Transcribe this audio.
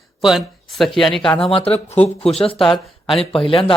पण सखी आणि कान्हा मात्र खूप खुश असतात आणि पहिल्यांदा.